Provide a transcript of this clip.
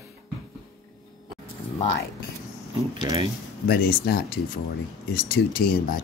Mike. Okay. But it's not 240. It's 210 by